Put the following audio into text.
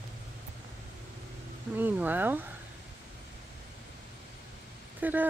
Meanwhile, ta-da!